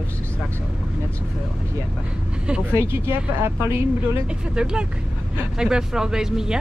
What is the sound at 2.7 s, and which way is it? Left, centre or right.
Speech, right.